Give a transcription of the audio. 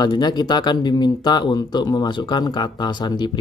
Selanjutnya kita akan diminta untuk memasukkan kata sandi.